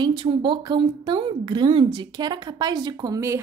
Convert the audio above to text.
Um bocão tão grande que era capaz de comer